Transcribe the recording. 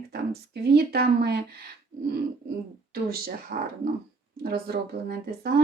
Там з квітами. Дуже гарно розроблений дизайн.